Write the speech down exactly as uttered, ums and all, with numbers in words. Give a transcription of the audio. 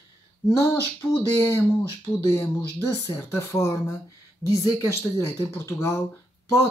Nós podemos, podemos, de certa forma, dizer que esta direita em Portugal pode